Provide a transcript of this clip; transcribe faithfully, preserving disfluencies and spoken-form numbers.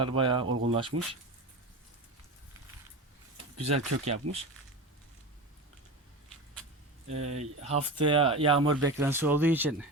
Bayağı olgunlaşmış. Güzel kök yapmış. Ee, haftaya yağmur beklentisi olduğu için.